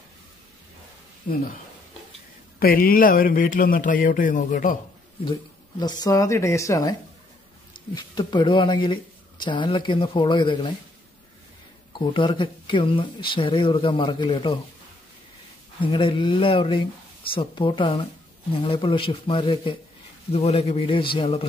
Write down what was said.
അപ്പം എല്ലാവരും വീട്ടിലൊന്ന് ട്രൈ ഔട്ട് ചെയ്ത് നോക്കുക കേട്ടോ. ഇത് അസാധ്യ ടേസ്റ്റാണേ. ഇഷ്ടപ്പെടുവാണെങ്കിൽ ചാനലൊക്കെ ഒന്ന് ഫോളോ ചെയ്തേക്കണേ. കൂട്ടുകാർക്കൊക്കെ ഒന്ന് ഷെയർ ചെയ്ത് കൊടുക്കാൻ മറക്കില്ല കേട്ടോ. നിങ്ങളുടെ എല്ലാവരുടെയും സപ്പോർട്ടാണ് ഞങ്ങളെപ്പോലുള്ള ഷെഫ്മാരെയൊക്കെ ഇതുപോലെയൊക്കെ വീഡിയോ ചെയ്യാനുള്ള.